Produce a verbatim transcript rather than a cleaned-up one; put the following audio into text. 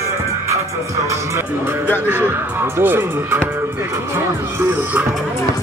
You got this shit? We do it.